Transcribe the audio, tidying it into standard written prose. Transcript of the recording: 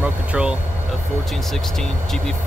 Remote control of 1416 GB.